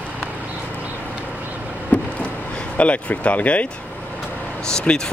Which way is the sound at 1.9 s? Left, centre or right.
Left.